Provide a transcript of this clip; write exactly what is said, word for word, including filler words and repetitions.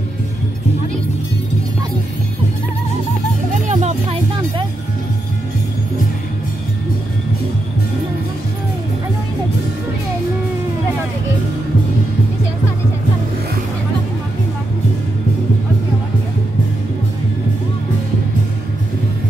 那你有没有拍到？你在？哎呦，伊个足水的呢。你先算，你先算，你先算。